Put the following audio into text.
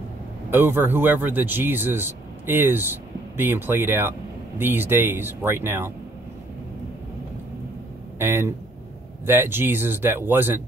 Over whoever the Jesus is being played out these days, right now. And that Jesus that wasn't